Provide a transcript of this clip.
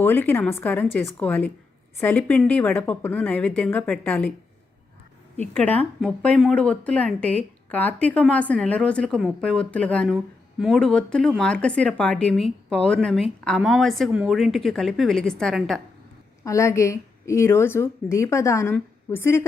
పోలికి నమస్కారం చేసుకోవాలి. సలిపిండి వడపప్పును నైవేద్యంగా పెట్టాలి. ఇక్కడ 33 ఒత్తులు అంటే కార్తీక మాసం నెల రోజులకు 30 ఒత్తులుగాను, 3 ఒత్తులు మార్గశిర పాడ్యమి, పౌర్ణమి, అమావాస్యకు మూడింటికి కలిపి వెలిగిస్తారంట. అలాగే ఈరోజు దీపదానం, ఉసిరిక.